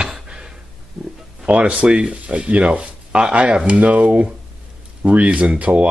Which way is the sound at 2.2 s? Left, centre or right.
Right.